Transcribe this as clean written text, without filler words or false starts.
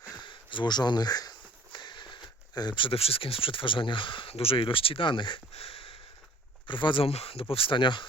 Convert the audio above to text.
złożonych, przede wszystkim z przetwarzania dużej ilości danych, prowadzą do powstania